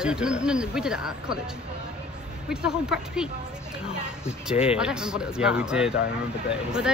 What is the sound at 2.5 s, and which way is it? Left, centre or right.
Speech, centre.